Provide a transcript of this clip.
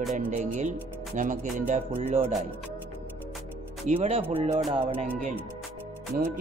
ഇവിടെ ഉണ്ടെങ്കിൽ നമുക്കിതിന്റെ ഫുൾ ലോഡായി. ഇവിടെ ഫുൾ ലോഡ് ആവണമെങ്കിൽ 100.